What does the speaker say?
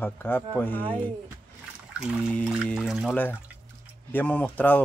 Acá, pues, y no les habíamos mostrado.